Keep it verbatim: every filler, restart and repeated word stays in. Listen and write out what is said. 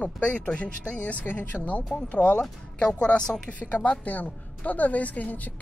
No peito a gente tem esse que a gente não controla, que é o coração que fica batendo. Toda vez que a gente